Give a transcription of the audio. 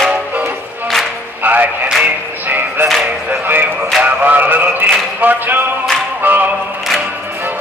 I can even see the day that we will have our little tea for two rooms.